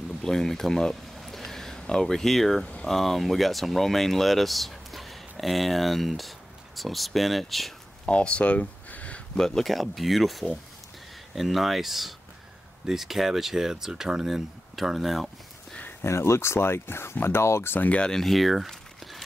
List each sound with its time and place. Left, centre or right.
0.2 s speech: centre
2.6 s speech: centre
2.9 s speech: centre
8.0 s a sound: centre
9.4 s speech: centre
16.1 s speech: left
17.7 s speech: left
18.0 s speech: centre